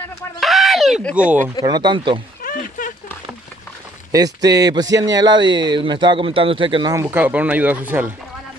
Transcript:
Algo, pero no tanto. Pues sí, Ania Elady, me estaba comentando usted que nos han buscado para una ayuda social.